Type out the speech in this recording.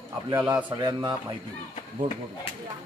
आपल्याला सगळ्यांना माहिती होईल. बोट बोट.